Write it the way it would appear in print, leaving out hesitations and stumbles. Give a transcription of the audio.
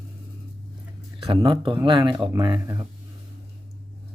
ขันน็อตตัวข้างล่างเนี่ยออกมานะครับ